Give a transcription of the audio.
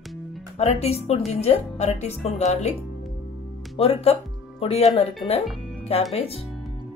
அரை teaspoon ginger, அரை teaspoon garlic, 1 cup பொடியாக நறுக்குன கேபேஜ்.